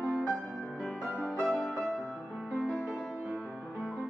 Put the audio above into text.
(no speech)